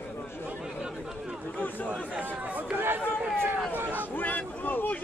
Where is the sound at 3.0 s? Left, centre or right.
Centre.